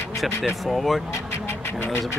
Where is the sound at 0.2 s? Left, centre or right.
Centre.